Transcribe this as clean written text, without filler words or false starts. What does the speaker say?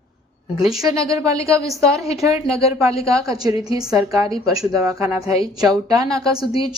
અંકલેશ્વર નગરપાલિકા વિસ્તાર હેઠળ નગરપાલિકા કચેરીથી સરકારી પશુ દવાખાના થઈ ચૌટા નાકા સુધી.